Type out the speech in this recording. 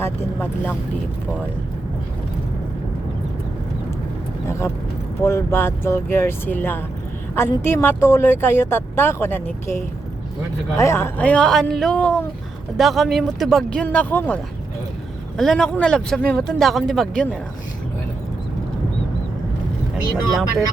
Atin madlang people. Naka full battle gear sila. Anti, matuloy kayo tatta ko na ni Kay. Ay, anlong. Da kami mo ti bagyon na ko. Ala na akong nalabsab mi mo da kami ti bagyon. Madlang.